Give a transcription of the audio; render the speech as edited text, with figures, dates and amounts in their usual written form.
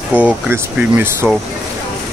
Ko crispy miso.